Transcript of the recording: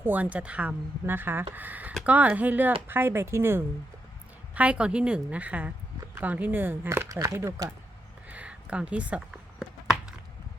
ควรจะทำนะคะ ก็ให้เลือกไพ่ใบที่หนึ่ง ไพ่กองที่หนึ่งนะคะ กองที่หนึ่งอ่ะเปิดให้ดูก่อน กองที่สอง